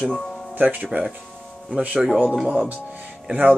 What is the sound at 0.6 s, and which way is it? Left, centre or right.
Speech, right.